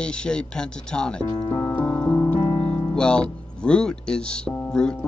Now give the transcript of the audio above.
K-shaped pentatonic. Well, root is root.